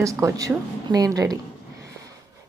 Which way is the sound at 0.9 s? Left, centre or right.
Right.